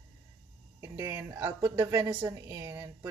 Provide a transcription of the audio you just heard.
And then I'll put the venison in and put